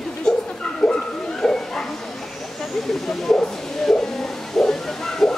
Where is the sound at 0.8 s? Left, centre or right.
Centre.